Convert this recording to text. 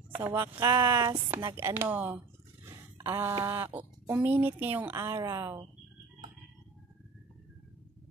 Sa wakas, uminit ngayong araw.